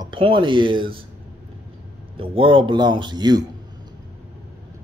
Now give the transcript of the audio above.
Point is, the world belongs to you.